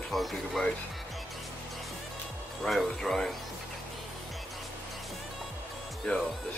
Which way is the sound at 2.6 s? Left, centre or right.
Centre.